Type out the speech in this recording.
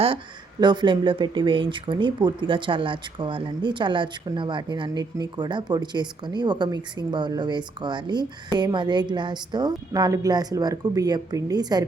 లో ఫ్లేమ్లో పెట్టి వేయించుకొని పూర్తిగా చల్లార్చుకోవాలండి. చల్లార్చుకున్న వాటిని అన్నిటినీ కూడా పొడి చేసుకొని ఒక మిక్సింగ్ బౌల్లో వేసుకోవాలి. సేమ్ అదే గ్లాస్తో 4 గ్లాసుల వరకు బియ్యం పిండి.